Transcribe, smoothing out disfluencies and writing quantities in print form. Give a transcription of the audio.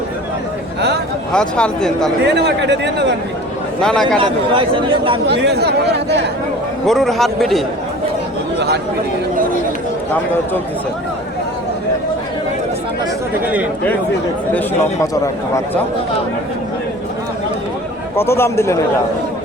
হ্যাঁ, ছাড় দিন তাহলে। না না, কাটে দেবো। গরুর হাট বিডি দাম দর চলতেছে। বেশ লম্বা চড়া একটা বাচ্চা। কত দাম দিলেন এটা?